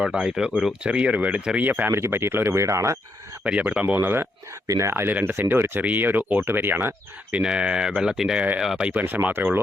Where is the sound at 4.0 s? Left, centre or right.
Right.